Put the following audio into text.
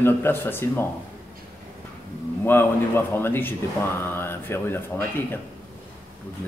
Notre place facilement. Moi, au niveau informatique, j'étais pas un féru d'informatique, hein.